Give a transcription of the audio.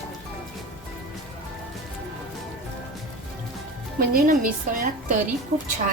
म्हणजे ना मिसळला तरी खूप छान.